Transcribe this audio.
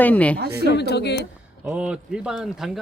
있네. 그러면 저기 일반 단감.